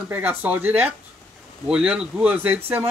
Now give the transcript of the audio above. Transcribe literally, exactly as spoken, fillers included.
Pegar sol direto, molhando duas vezes por semana.